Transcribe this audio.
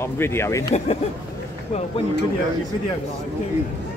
I'm videoing. Well, when you video live, do you?